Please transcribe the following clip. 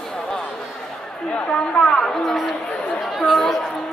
第三道立邱。